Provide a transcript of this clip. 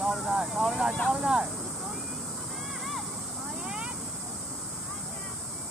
倒れない、倒れない、倒れない。